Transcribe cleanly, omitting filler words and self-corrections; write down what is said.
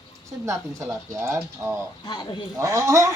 Send natin sa lahat yan. Oo. Aray. Oo.